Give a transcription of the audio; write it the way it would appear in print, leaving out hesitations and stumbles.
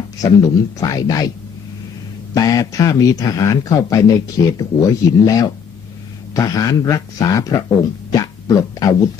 สนุนฝ่ายใด แต่ถ้ามีทหารเข้าไปในเขตหัวหินแล้ว ทหารรักษาพระองค์จะปลดอาวุธ